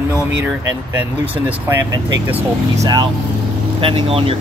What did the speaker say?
Millimeter and loosen this clamp and take this whole piece out. Depending on your